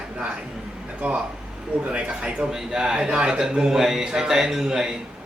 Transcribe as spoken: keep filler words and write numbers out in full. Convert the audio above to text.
ไม่ได้ อืม แล้วก็พูดอะไรกับใครก็ ไม่ได้ ไม่ได้ ก็จะเหนื่อย ใช่ หายใจเหนื่อย